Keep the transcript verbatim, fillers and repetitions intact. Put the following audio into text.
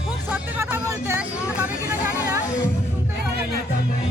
খুব সত্যি কথা বলতে শুনতে পাবে কিনা জানি না, শুনতেই হবে না।